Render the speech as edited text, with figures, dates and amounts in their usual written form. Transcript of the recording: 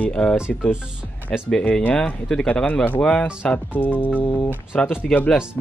Situs SBE-nya itu dikatakan bahwa 113.